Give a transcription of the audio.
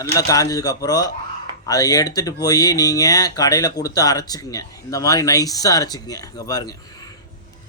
நல்லா காஞ்சதுக்கப்புறம் அதை எடுத்துகிட்டு போய் நீங்கள் கடையில் கொடுத்து அரைச்சிக்குங்க. இந்த மாதிரி நைஸாக அரைச்சிக்குங்க. இங்கே பாருங்கள்.